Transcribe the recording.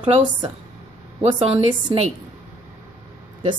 Closer. What's on this snake? The